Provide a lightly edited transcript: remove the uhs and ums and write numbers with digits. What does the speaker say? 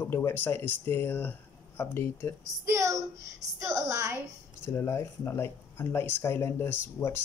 Hope the website is still updated. Still alive. Still alive, not like unlike Skylanders website.